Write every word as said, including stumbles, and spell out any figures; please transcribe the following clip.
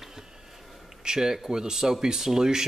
Check with a soapy solution.